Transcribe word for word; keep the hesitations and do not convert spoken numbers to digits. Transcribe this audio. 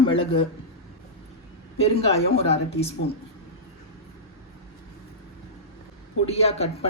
மிளகு, பெருங்காயம் ஒரு அரை டீஸ்பூன், பொடியாக கட்.